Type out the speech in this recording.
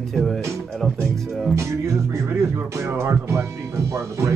To it. I don't think so. You can use this for your videos. You want to play it on Hearts on Black Sheep as part of the break.